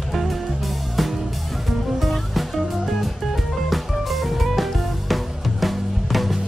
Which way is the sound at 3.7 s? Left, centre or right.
Centre.